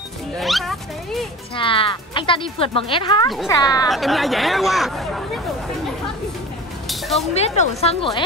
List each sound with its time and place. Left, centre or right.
0.4 s cat: centre
1.5 s speech: centre
3.9 s speech: centre
6.9 s a sound: centre
7.3 s speech: left